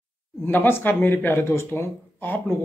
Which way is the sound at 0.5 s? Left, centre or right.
Left.